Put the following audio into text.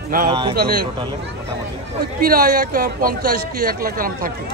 না, টোটালে? টোটালে মোটামুটি ওই প্রায় 50 কি 1 লাখ গ্রাম থাকে।